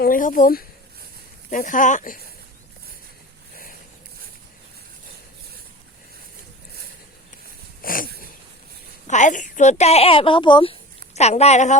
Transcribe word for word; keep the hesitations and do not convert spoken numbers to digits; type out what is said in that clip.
เลยครับผม นะคะ ขายสนใจแอบนะครับผม สั่งได้นะครับ